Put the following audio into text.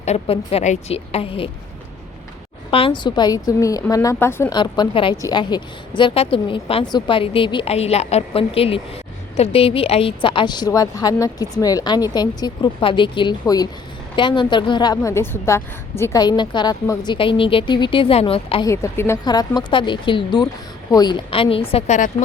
अर्पण करायची आहे. पान सुपारी तुम्ही मनापासून अर्पण करायची आहे. जर का तुम्ही पान सुपारी देवी आईला अर्पण केली तर देवी आईचा आशीर्वाद हा नक्कीच मिळेल आणि त्यांची कृपा देखील होईल. त्यानंतर घरामध्ये सुद्धा जी काही नकारात्मक, जी काही निगेटिव्हिटी जाणवत आहे तर ती नकारात्मकता देखील दूर होईल आणि सकारात्मक.